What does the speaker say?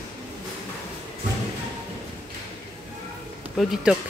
Body top.